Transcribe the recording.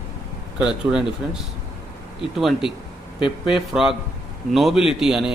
ఇక్కడ చూడండి ఫ్రెండ్స్, ఇటువంటి పెప్పే ఫ్రాగ్ నోబిలిటీ అనే.